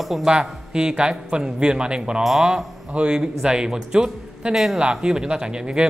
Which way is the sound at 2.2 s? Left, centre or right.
Centre.